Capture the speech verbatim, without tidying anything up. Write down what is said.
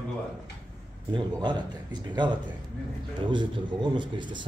Ne odgovarate, izbjegavate preuzeti odgovornost koju ste.